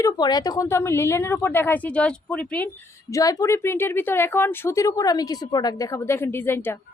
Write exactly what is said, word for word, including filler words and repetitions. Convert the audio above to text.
উপর এতক্ষণ তো আমি লিলেনের উপর দেখাইছি জয়পুরি প্রিন্ট। জয়পুরি প্রিন্টের ভিতর এখন সুতির উপর আমি কিছু প্রোডাক্ট দেখাবো। দেখেন ডিজাইনটা।